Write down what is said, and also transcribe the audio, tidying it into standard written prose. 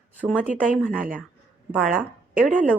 सुमतीताई म्हणाल्या, बाळा, एवढ्या लवकर.